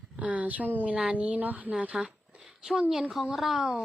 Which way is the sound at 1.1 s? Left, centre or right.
Right.